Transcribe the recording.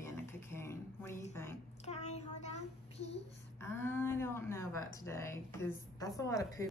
In a cocoon. What do you think? Can I hold on, please? I don't know about today because that's a lot of poop.